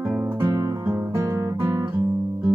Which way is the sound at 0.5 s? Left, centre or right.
Right.